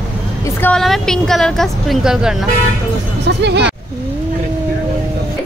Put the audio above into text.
इसका वाला मैं पिंक कलर का स्प्रिंकल करना। सच में है।